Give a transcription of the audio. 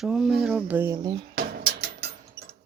Що ми робили?